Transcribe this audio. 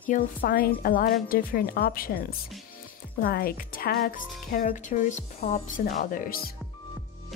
You'll find a lot of different options like text, characters, props, and others.